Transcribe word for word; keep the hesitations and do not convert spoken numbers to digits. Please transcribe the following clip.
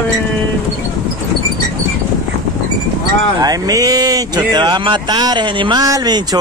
Ay, Mincho, te va a matar ese animal, Mincho.